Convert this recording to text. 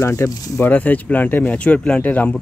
Plant है, बड़ा size plant है, मैच्योर प्लांट है।